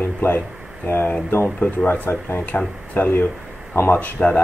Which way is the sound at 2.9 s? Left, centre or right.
Left.